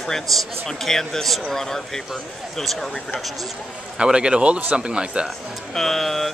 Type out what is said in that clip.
Prints on canvas or on art paper. Those are reproductions as well. How would I get a hold of something like that?